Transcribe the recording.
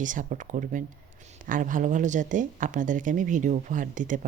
Support করবেন, আর ভালো ভালো যাতে আপনাদেরকে আমি ভিডিও উপহার দিতে পারি।